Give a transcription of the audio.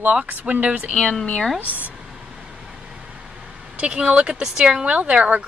Locks, windows, and mirrors. Taking a look at the steering wheel, there are